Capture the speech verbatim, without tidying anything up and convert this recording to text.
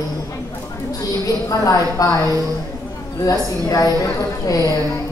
ชีวิตมลายไป เหลือสิ่งใดไว้ทดแทน